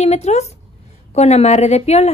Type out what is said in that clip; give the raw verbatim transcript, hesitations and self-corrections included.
Centímetros con amarre de piola.